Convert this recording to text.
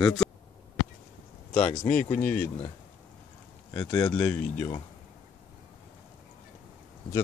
Так, змейку не видно. Это я для видео. Где